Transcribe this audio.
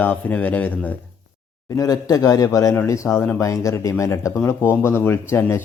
ഹാഫിന് വില വരുന്നത്. പിന്നെ ഒരൊറ്റ കാര്യം പറയാനുള്ളൂ, ഈ സാധനം ഭയങ്കര ഡിമാൻഡായിട്ട്. അപ്പോൾ നിങ്ങൾ പോകുമ്പോൾ ഒന്ന് വിളിച്ച് അന്വേഷിച്ച്.